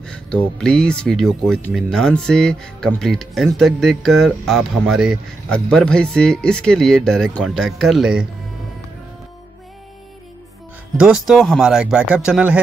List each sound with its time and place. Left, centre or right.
0.0 s speech: centre
11.0 s speech: centre